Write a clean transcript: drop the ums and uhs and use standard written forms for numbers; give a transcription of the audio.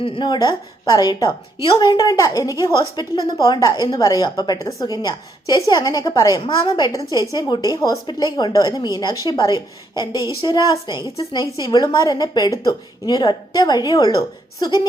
പറയട്ടോ. അയ്യോ വേണ്ട വേണ്ട, എനിക്ക് ഹോസ്പിറ്റലിലൊന്നും പോകണ്ട എന്ന് പറയും. അപ്പോൾ പെട്ടെന്ന് സുകന്യ ചേച്ചി അങ്ങനെയൊക്കെ പറയും. മാമ പെട്ടെന്ന് ചേച്ചിയും കൂട്ടി ഹോസ്പിറ്റലിലേക്ക് കൊണ്ടോ എന്ന് മീനാക്ഷിയും പറയും. എന്റെ ഈശ്വര, സ്നേഹിച്ച് സ്നേഹിച്ച് ഇവളുമാരെന്നെ പെടുത്തു. ഇനി ഒരു ഒറ്റ വഴിയേ ഉള്ളൂ. സുകന്യ.